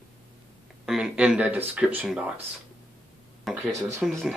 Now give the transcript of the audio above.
I mean, in the description box. Okay, so this one doesn't